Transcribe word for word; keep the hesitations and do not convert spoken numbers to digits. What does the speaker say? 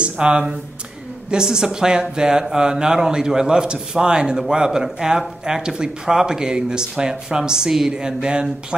Um, this is a plant that uh, not only do I love to find in the wild, but I'm ap- actively propagating this plant from seed and then planting.